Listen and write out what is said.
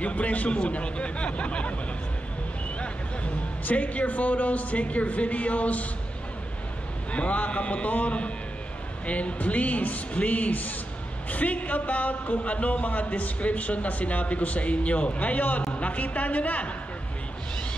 Yung presyo muna. Take your photos, take your videos, mga kamotor, and please, please, think about kung ano mga description na sinabi ko sa inyo. Ngayon, nakita nyo na.